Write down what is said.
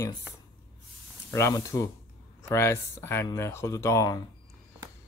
Alarm 2, press and hold down.